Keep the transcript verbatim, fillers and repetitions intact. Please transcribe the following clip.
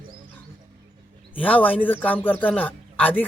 ह्या वाहिनीचं काम करताना आधी.